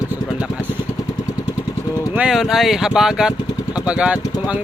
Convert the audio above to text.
Sobrang lakas. So ngayon ay habagat, habagat. Kung ang